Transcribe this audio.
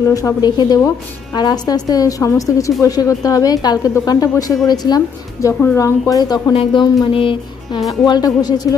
সব রেখে দেবো। আর আস্তে আস্তে সমস্ত কিছু পরিষ্কার করতে হবে। কালকে দোকানটা পরিষ্কার করেছিলাম, যখন রং করে তখন একদম মানে ওয়ালটা ঘষেছিল।